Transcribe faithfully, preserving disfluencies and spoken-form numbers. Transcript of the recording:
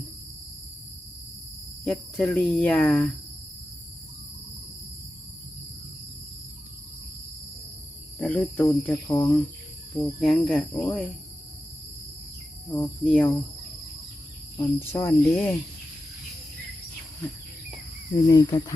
แคทลียา ตะลุตูนเจ้าของปลูกหยังกะโอ้ย ดอกเดียว อ่อนซ่อนเด้ อยู่ในกระถาง